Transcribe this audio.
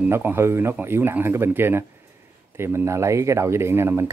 Nó còn hư, nó còn yếu nặng hơn cái bình kia nữa. Thì mình lấy cái đầu dây điện này là mình.